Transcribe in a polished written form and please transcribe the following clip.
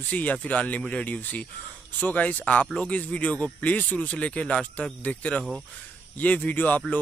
या फिर unlimited UC. So guys, आप लोग इस वीडियो को प्लीज़ शुरू से लेकर लास्ट तक देखते रहो। ये वीडियो आप लोगों